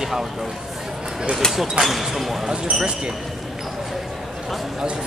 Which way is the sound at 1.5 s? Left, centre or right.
Centre.